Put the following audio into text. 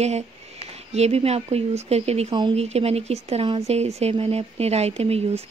है। ये भी मैं आपको यूज़ करके दिखाऊंगी कि मैंने किस तरह से इसे मैंने अपने रायते में यूज़।